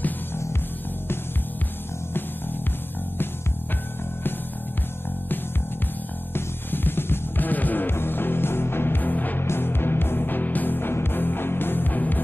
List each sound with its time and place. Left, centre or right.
6.3 s music: left